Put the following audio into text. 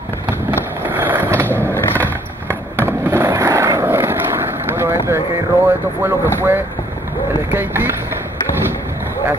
Bueno, gente de Skate Rojo, esto fue lo que fue el Skate Tips.